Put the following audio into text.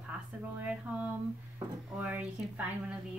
Pasta roller at home, or you can find one of these.